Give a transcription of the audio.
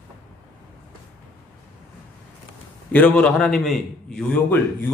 이러므로 하나님의 유혹을